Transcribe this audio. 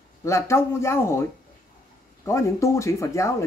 Là trong giáo hội có những tu sĩ Phật giáo là.